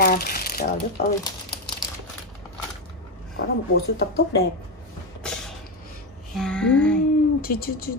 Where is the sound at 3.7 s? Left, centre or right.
Left.